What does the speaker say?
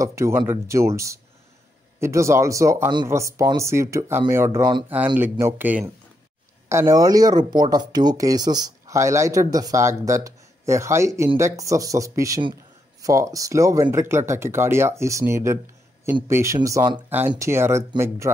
Of 200 joules. It was also unresponsive to amiodarone and lignocaine. An earlier report of two cases highlighted the fact that a high index of suspicion for slow ventricular tachycardia is needed in patients on antiarrhythmic drugs.